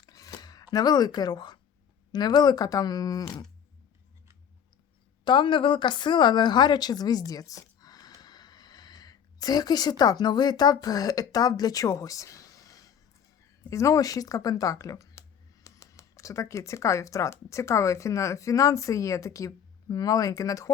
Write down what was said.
Невеликий рух. Невелика там. Там невелика сила, але гаряче звіздець. Це якийсь етап, новий етап, етап для чогось. І знову шістка пентаклів. Це такі цікаві втрати, цікаві фінанси є, такі маленькі надходження.